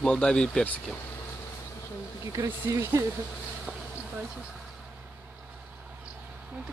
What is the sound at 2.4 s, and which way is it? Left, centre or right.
Speech, right.